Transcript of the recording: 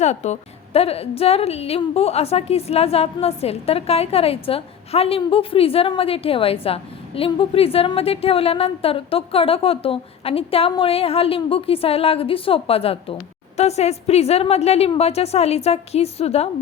जातो. तर जर लिंबू असा किसला जात नसेल तर काय करायचं, हा लिंबू फ्रीझरमध्ये ठेवायचा. लिंबू फ्रीझरमध्ये ठेवल्यानंतर तो कडक होतो आणि त्यामुळे हा लिंबू किसायला अगदी सोपा जातो. तसेच फ्रीझरमधल्या लिंबाच्या सालीचा खीससुद्धा.